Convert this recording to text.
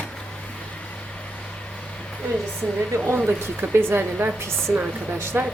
Öncesinde bir 10 dakika bezelyeler pişsin arkadaşlar.